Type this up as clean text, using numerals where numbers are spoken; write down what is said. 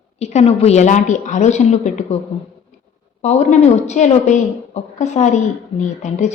ఇక నువ్వు ఎలాంటి ఆలోచనలు పెట్టుకోకు. పౌర్ణమి వచ్చేలోపే ఒక్కసారి నీ తండ్రి.